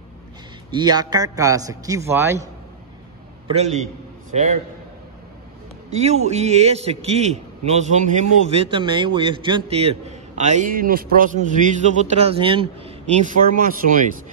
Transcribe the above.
E a carcaça que vai para ali, certo? E esse aqui, nós vamos remover também o eixo dianteiro. Aí nos próximos vídeos eu vou trazendo informações.